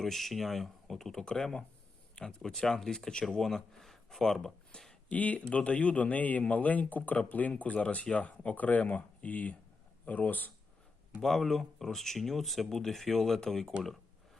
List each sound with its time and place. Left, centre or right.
0.0 s speech: centre
5.0 s speech: left
11.2 s speech: centre